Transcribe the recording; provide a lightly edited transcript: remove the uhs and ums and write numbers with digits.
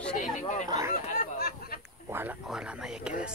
Sí. Ojalá, ojalá nadie quede.